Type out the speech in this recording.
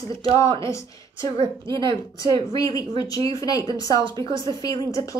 The darkness to, you know, to really rejuvenate themselves because they're feeling depleted.